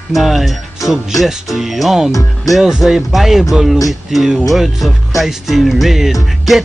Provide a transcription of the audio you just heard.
My suggestion. There's a Bible with the words of Christ in red. Get